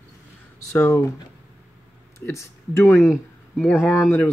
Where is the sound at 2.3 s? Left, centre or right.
Left.